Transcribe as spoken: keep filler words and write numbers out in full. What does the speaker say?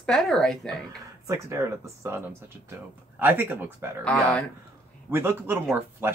Better, I think. It's like staring at the sun. I'm such a dope. I think it looks better. Yeah. Uh, We look a little more fleshy.